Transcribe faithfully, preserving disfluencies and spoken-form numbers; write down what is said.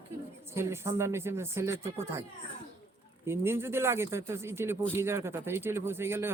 ছেলের সন্ধান নিয়েছে, ছেলে তো কোথায়? তিন দিন যদি লাগে তো ইটালি পৌঁছে যাওয়ার কথা, তো ইটালি পৌঁছে গেলে।